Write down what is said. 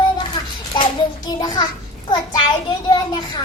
นะคะแต่ลืมกินนะคะ กดใจด้วยนะคะ